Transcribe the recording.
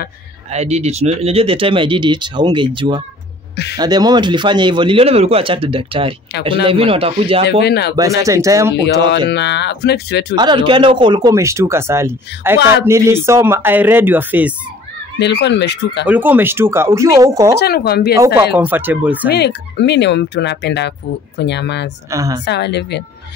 I did it. Unajua the time I did it, haungejua. Na the moment tulifanya hivyo, niliona vile ulikuwa chat na daktari. Hakuna Ati Levin watakuja hapo by Levin, hakuna kitu certain time utoke. uliona. Hakuna kitu yetu uliona. Hata tukienda huko ulikuwa umeshtuka, Sally. Wapi? Nilisoma, I read your face. Nilikuwa nimeshtuka. Ulikuwa umeshtuka. Ukiwa huko Acha nikwambie, haukuwa Sally. comfortable sana. Mi ni mtu napenda kunyamaza. Sawa, Levin.